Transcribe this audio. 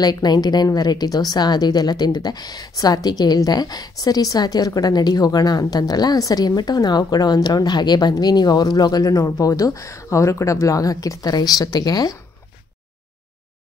Like 99 variety dosa ಅದು ಇದೆಲ್ಲ ತಿಂದಿದ್ದೆ. ಸ್ವಾತಿಗೆ ಹೇಳ್ದೆ, ಸರಿ ಸ್ವಾತಿ ಅವರು ಕೂಡ ನಡಿ ಹೋಗೋಣ ಅಂತಂದ್ರಲ್ಲ, ಸರಿ ಅಂದ್ಬಿಟ್ಟು ನಾವು ಕೂಡ ಒಂದು ರೌಂಡ್ ಹಾಗೆ ಬಂದ್ವಿ. ನೀವು ಅವ್ರ ವ್ಲಾಗಲ್ಲೂ ನೋಡ್ಬೋದು, ಅವರು ಕೂಡ ವ್ಲಾಗ್ ಹಾಕಿರ್ತಾರೆ ಇಷ್ಟೊತ್ತಿಗೆ.